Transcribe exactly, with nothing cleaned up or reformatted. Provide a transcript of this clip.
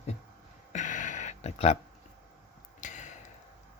นะครับ